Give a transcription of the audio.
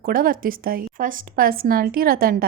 కూడా వర్తిస్తాయి. First personality Ratan.